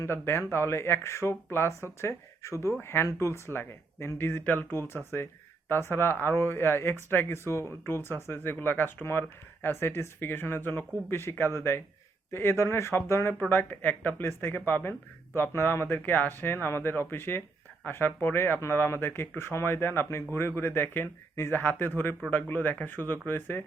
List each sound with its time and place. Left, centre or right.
0.0 s speech: left